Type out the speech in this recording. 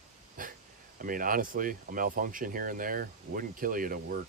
I mean, honestly, a malfunction here and there wouldn't kill you to work